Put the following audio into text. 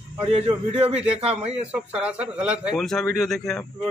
और ये जो वीडियो भी देखा मैं, ये सब सरासर गलत है। कौन सा वीडियो देखे आप?